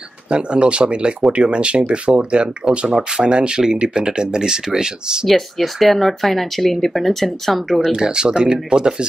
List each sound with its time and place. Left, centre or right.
0.3 s speech: right
5.2 s speech: centre
7.8 s speech: centre